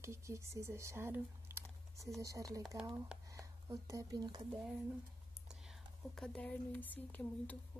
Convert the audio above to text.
O que vocês acharam? Vocês acharam legal o tapping no caderno? O caderno em si, que é muito fofo.